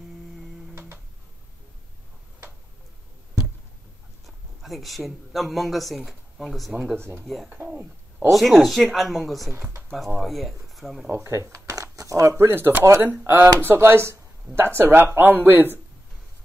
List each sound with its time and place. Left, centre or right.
0.7 s music: right
4.6 s speech: centre
7.5 s speech: right
8.3 s speech: centre
11.1 s speech: right
11.7 s crumpling: right
12.4 s speech: right